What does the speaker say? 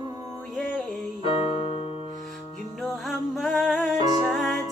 Yeah. You know how much I